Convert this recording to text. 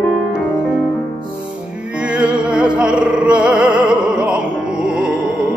S'il est un rêve d'amour.